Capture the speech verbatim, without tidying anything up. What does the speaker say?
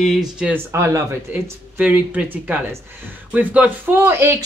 Is just, I love it. It's very pretty colors. We've got four X.